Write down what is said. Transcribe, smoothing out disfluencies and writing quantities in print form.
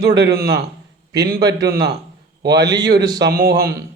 പിന്തുടരുന്ന, പിൻപറ്റുന്ന വലിയൊരു സമൂഹം.